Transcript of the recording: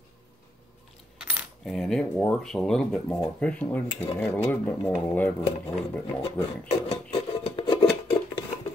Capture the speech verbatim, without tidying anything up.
And it works a little bit more efficiently because you have a little bit more leverage, a little bit more gripping surface.